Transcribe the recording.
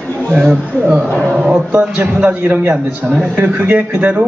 어떤 제품도 아직 이런 게 안 됐잖아요. 그리고 그게 그대로.